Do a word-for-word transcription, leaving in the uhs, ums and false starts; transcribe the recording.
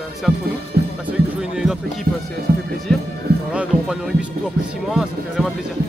C'est entre nous. C'est vrai que de jouer une, une autre équipe, ça fait plaisir. Voilà, de reprendre le rugby surtout après six mois, ça fait vraiment plaisir.